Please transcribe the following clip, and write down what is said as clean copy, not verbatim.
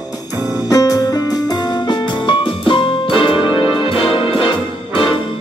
(no speech)